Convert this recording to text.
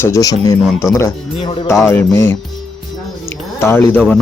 Suggestion ಏನು ಅಂತಂದ್ರೆ ತಾಳ್ಮೆ. ತಾಳಿದವನು.